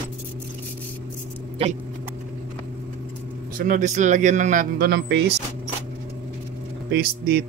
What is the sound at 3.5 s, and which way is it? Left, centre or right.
Speech, right.